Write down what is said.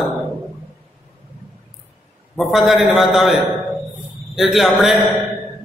વફાદારીની વાત આવે એટલે આપણે.